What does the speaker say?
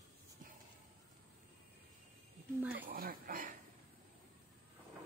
Bye.